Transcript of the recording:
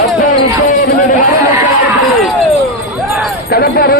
Kadapa.